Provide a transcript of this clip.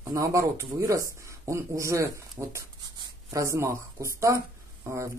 Наоборот, вырос. Он уже вот размах куста в